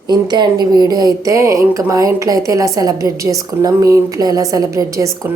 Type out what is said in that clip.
ఇంతే అండి వీడియో అయితే. ఇంకా మా ఇంట్లో అయితే ఇలా సెలబ్రేట్ చేసుకున్నాం. మీ ఇంట్లో ఎలా సెలబ్రేట్ చేసుకున్నాం?